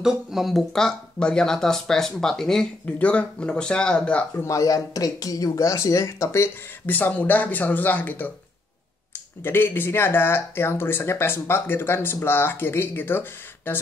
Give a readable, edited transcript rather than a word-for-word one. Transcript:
Untuk membuka bagian atas PS4 ini jujur menurut saya agak lumayan tricky juga sih ya, tapi bisa mudah bisa susah gitu. Jadi di sini ada yang tulisannya PS4 gitu kan di sebelah kiri gitu, dan